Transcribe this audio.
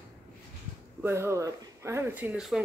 Wait, hold up. I haven't seen this phone.